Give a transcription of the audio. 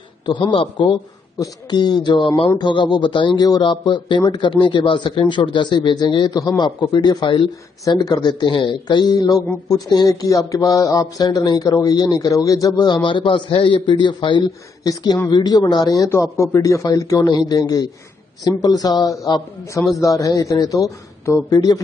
तो हम आपको उसकी जो अमाउंट होगा वो बताएंगे और आप पेमेंट करने के बाद स्क्रीनशॉट जैसे ही भेजेंगे तो हम आपको PDF file send कर देते हैं। कई लोग पूछते हैं कि आपके पास आप सेंड नहीं करोगे, ये नहीं करोगे। जब हमारे पास है ये PDF file, इसकी हम वीडियो बना रहे हैं तो आपको PDF file क्यों नहीं देंगे। सिंपल सा, आप समझदार हैं इतने तो PDF।